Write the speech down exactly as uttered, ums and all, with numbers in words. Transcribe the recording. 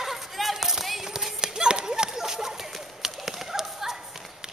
Dragă, mei, eu. Não, não.